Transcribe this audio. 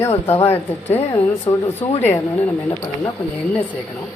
ஒரு தவா எடுத்துட்டு சூடு ஏறினோடனே நம்ம என்ன பண்ணணும்னா கொஞ்சம் எண்ணெய் சேர்க்கணும்.